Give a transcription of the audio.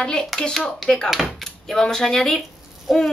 Darle queso de cabra. Le vamos a añadir un